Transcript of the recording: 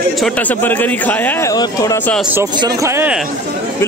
छोटा सा बर्गर ही खाया है और थोड़ा सा सॉफ्ट सर्व खाया है।